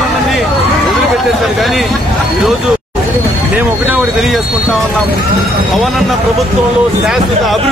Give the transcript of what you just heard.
వదిలిపెట్టేశారు. కానీ ఈరోజు మేము ఒకటే ఒకటి తెలియజేసుకుంటా ఉన్నాం, పవన్ అన్న ప్రభుత్వంలో శాశ్వత అభివృద్ధి.